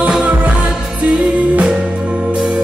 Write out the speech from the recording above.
Ready.